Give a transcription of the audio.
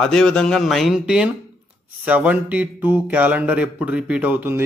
అదేవిధంగా 1972 క్యాలెండర్ ఎప్పుడు రిపీట్ అవుతుంది?